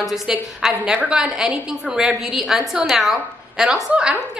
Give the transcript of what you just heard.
Stick. I've never gotten anything from Rare Beauty until now. And also, I don't think